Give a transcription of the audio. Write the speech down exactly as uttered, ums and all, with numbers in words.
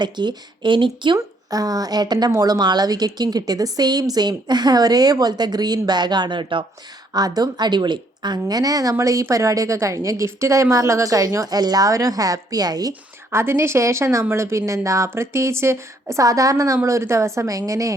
ഇടയ്ക്ക് എനിക്കും ഏട്ടന്റെ മോള് മാളവികയ്ക്കും കിട്ടിയത് സെയിം സെയിം ഒരേപോലത്തെ ഗ്രീൻ ബാഗാണ് കേട്ടോ. അതും അടിപൊളി. അങ്ങനെ നമ്മൾ ഈ പരിപാടിയൊക്കെ കഴിഞ്ഞ് ഗിഫ്റ്റ് കൈമാറലൊക്കെ കഴിഞ്ഞു, എല്ലാവരും ഹാപ്പിയായി. അതിന് ശേഷം നമ്മൾ പിന്നെന്താ, പ്രത്യേകിച്ച് സാധാരണ നമ്മളൊരു ദിവസം എങ്ങനെ.